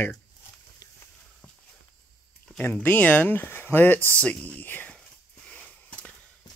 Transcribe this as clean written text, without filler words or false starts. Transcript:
There. And then, let's see.